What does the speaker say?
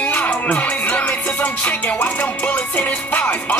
Turn his lemon to some chicken, watch them bullets hit his fries.